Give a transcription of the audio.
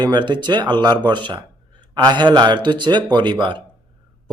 অর্থ হচ্ছে আল্লাহর ভরসা। আহেলা অর্থ হচ্ছে পরিবার।